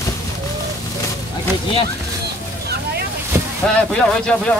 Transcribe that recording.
来开钱。哎，不要回家，不要。